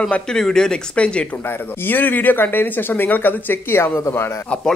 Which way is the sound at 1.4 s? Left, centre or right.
Left.